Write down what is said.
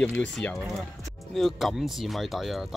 要唔要豉油咁啊？呢個錦字米底啊！